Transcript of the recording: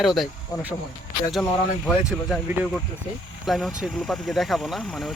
দেয় অনেক সময়। এর জন্য ওরা অনেক ভয়ে ছিল যে আমি ভিডিও করতেছি। আমি হচ্ছে এগুলো পাপিকে দেখাবো না, মানে।